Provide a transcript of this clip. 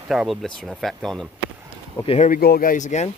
Terrible blistering effect on them. Okay, here we go, guys, again.